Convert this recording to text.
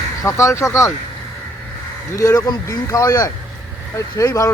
সকাল সকাল যদি এরকম ডিম খাওয়া যায় তাহলে সেই ভালো।